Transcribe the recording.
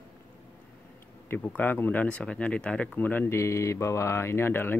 Dibuka, kemudian soketnya ditarik, kemudian di bawah ini ada lem.